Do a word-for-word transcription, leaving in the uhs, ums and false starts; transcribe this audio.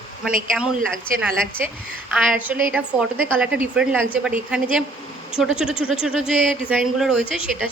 মানে কেমন লাগছে না লাগছে। আর আসলে এটা ফটোতে কালারটা ডিফারেন্ট লাগছে, বাট এখানে যে ছোট ছোট ছোট ছোট যে ডিজাইনগুলো রয়েছে সেটা।